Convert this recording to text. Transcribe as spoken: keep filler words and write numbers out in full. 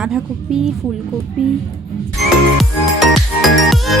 বাঁধাকপি, ফুলকপি।